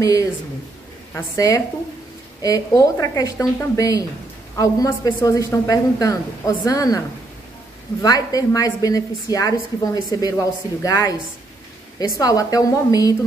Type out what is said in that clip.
Mesmo, tá certo? Outra questão também, algumas pessoas estão perguntando: Hosana, vai ter mais beneficiários que vão receber o auxílio gás? Pessoal, até o momento